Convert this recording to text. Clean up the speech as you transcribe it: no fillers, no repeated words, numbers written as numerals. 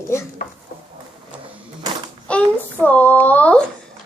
En son.